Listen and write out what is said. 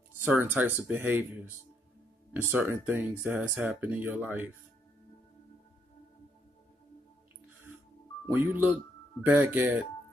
Certain types of behaviors and certain things that has happened in your life. When you look back at